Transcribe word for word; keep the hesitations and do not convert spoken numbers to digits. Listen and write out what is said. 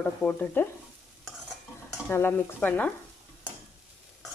போட்டுட்டு நல்லா மிக்ஸ் பண்ணால்.